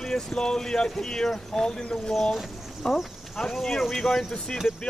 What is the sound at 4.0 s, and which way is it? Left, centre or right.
Speech, centre.